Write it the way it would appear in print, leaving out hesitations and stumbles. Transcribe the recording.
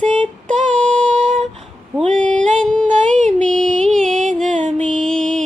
செத்த உள்ளங்கை மேகமே.